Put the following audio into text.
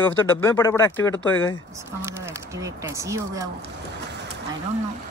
तो डब्बे में पड़े पड़े एक्टिवेट तो हो गए। इसका मतलब एक्टिवेट ऐसे ही हो गया वो, I don't know.